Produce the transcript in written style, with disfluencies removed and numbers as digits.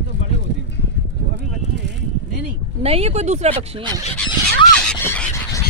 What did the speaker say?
तो बड़े होते हैं, तो अभी बच्चे हैं। नहीं नहीं, ये कोई दूसरा पक्षी है।